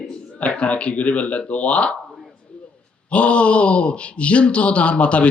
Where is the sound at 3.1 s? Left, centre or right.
Left.